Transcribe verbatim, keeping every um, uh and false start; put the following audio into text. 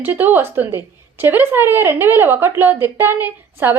పెంచుతూ వస్తుంది. చివరిసారిగా రెండు వేల ఒకటిలో దిట్టాన్ని సవ.